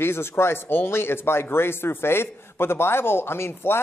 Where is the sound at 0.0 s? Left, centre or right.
Left.